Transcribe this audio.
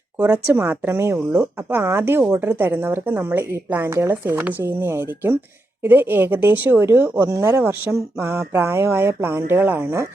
കുറച്ച് മാത്രമേ ഉള്ളൂ. അപ്പോൾ ആദ്യം ഓർഡർ തരുന്നവർക്ക് നമ്മൾ ഈ പ്ലാന്റുകൾ സെയിൽ ചെയ്യുന്നതായിരിക്കും. ഇത് ഏകദേശം ഒരു 1.5 വർഷം പ്രായമായ പ്ലാന്റുകളാണ്.